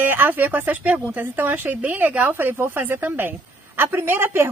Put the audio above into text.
A ver com essas perguntas. Então eu achei bem legal, falei, vou fazer também. A primeira pergunta.